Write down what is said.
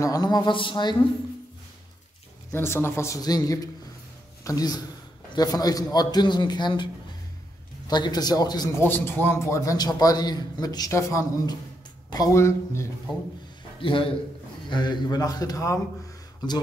Auch nochmal was zeigen, wenn es da noch was zu sehen gibt. Dann diese, wer von euch den Ort Dünsen kennt, da gibt es ja auch diesen großen Turm, wo Adventure Buddy mit Stefan und Paul, übernachtet haben. Und so.